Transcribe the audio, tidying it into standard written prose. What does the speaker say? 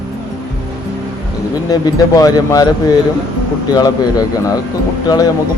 ഇത് പിന്നെ നബിന്റെ ഭാര്യമാരെ പേരും കുട്ടികളെ പേരും ഒക്കെയാണ്. അതൊക്കെ കുട്ടികളെ നമുക്ക്.